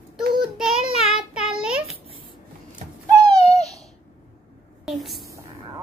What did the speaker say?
To the letter list. B.